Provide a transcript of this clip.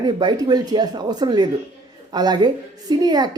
బయటికి వెళ్ళి చేయాల్సిన అవసరం లేదు. అలాగే సినీ యాక్టర్.